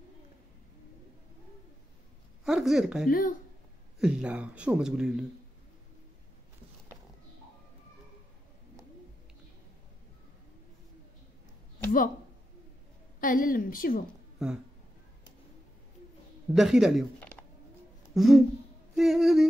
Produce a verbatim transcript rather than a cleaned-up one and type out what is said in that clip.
عرك زيد القايل. Leur. لا، شو ما تقولي le. Vos. آه لا لا، ماشي vos. آه، الدخيل عليهم. Vous. هذه.